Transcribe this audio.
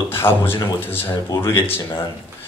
다 보지는 못해서 잘 모르겠지만.